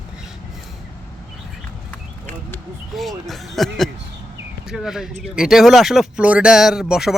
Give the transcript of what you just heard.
এটাই হলো আসলে ফ্লোরিডার বসবাস।